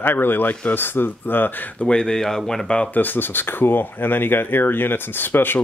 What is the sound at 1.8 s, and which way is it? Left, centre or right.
Speech, centre.